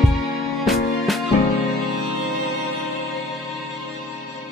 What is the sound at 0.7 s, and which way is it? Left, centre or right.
Music, centre.